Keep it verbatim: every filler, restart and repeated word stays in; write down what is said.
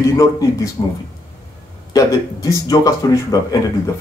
Did not need this movie. Yeah, the, this Joker story should have ended with the.